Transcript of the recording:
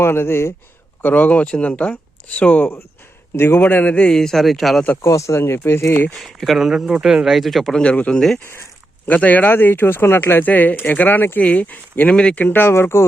అనేది ఒక రోగం వచ్చిందంట. సో దిగుబడి అనేది ఈసారి చాలా తక్కువ వస్తుందని చెప్పేసి ఇక్కడ ఉన్నటువంటి రైతు చెప్పడం జరుగుతుంది. గత ఏడాది చూసుకున్నట్లయితే ఎకరానికి 8 క్వింటాల వరకు.